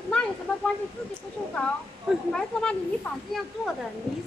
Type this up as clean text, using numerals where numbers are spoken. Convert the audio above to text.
那有什么关系？自己不去搞，摆在那里，你反正要做的，你。